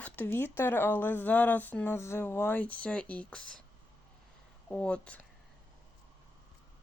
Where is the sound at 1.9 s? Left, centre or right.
Left.